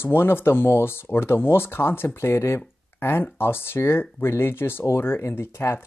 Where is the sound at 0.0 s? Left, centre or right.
Left.